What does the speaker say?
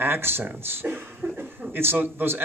Accents. It's those.